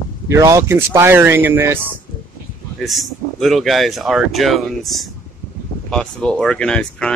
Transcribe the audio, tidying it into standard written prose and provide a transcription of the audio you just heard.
You're all conspiring in this. This little guy's R. Jones. Possible organized crime.